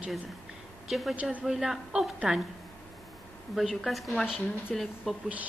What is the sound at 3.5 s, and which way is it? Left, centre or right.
A woman's voice, centre.